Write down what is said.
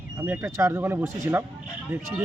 আমি একটা চার দোকানে বসেছিলাম, দেখছি যে।